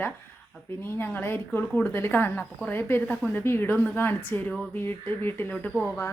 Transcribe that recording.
അപ്പം ഇനി ഞങ്ങളെ ആയിരിക്കുള്ളൂ കൂടുതൽ കാണണം. അപ്പോൾ കുറേ പേര് തക്കുവിന്റെ വീടൊന്ന് കാണിച്ചു തരുമോ, വീട്ടിലോട്ട് പോവാ.